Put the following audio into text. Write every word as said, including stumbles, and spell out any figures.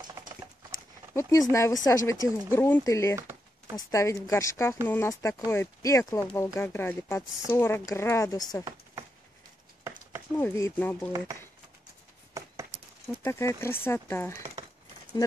Вот не знаю, высаживать их в грунт или оставить в горшках, но у нас такое пекло в Волгограде, под сорок градусов. Ну, видно будет. Вот такая красота.